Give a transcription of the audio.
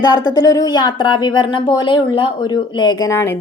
യഥാർത്ഥത്തിലൊരു യാത്രാവിവരണം പോലെയുള്ള ഒരു ലേഖനമാണിത്.